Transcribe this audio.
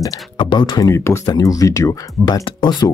about when we post a new video, but also